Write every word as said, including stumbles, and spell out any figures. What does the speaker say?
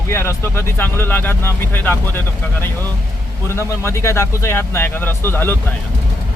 बघूया रस्तो कधी चांगलो लागत ना, मी थंय दाखवते तुमका, कारण ह्यो पूर्ण मध्ये काय दाखवचा ह्यात नाही, कारण रस्तो झालोच नाही.